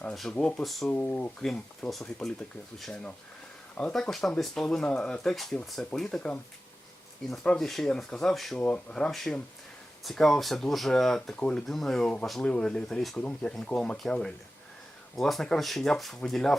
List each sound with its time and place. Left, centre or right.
0.1 s speech: centre
0.6 s speech: centre
0.9 s speech: centre
8.5 s speech: centre